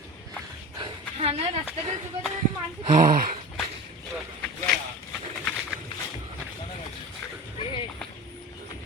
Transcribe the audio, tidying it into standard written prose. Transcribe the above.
हा.